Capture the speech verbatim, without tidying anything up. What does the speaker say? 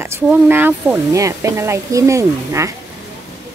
ช่วงหน้าฝนเนี่ยเป็นอะไรที่หนึ่งนะ